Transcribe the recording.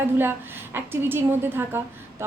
খেলাধুলা অ্যাক্টিভিটির মধ্যে থাকা।